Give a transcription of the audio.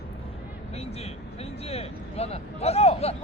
체인지, 체인지. 유한아. 맞아. 유한.